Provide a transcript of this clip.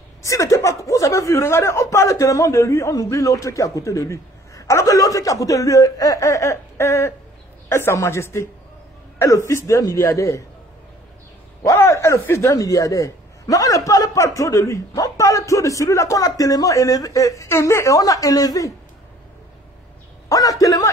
S'il n'était pas... Vous avez vu, regardez, on parle tellement de lui, on oublie l'autre qui est à côté de lui. Alors que l'autre qui est à côté de lui est sa majesté. Est le fils d'un milliardaire. Voilà, est le fils d'un milliardaire. Mais on ne parle pas trop de lui. Mais on parle trop de celui-là qu'on a tellement élevé, aimé et on a élevé. On a tellement